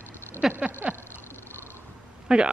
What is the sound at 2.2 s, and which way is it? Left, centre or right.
Speech, centre.